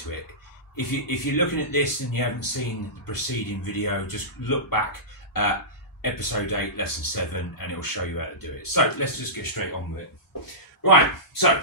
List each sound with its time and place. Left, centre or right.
0.7 s speech: left
10.8 s speech: left